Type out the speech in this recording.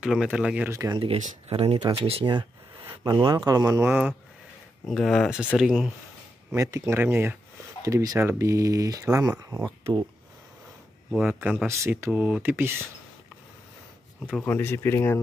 km lagi harus ganti guys, karena ini transmisinya manual. Kalau manual nggak sesering matic ngeremnya ya, jadi bisa lebih lama waktu buat kanvas itu tipis. Untuk kondisi piringan.